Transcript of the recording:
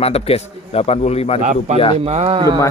Mantap guys, 85.000 rupiah. 85. Belum.